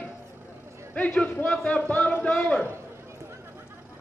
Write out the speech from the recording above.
They just want that bottom dollar.